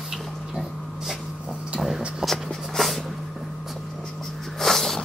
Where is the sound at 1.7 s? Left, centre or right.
Centre.